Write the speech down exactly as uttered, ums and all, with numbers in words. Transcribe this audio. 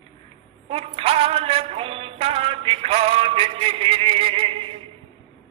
उठा ले घूंघटा दिखा दे चेहरे।